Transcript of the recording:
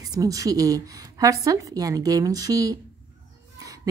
من she إيه؟ Herself يعني جاي من she.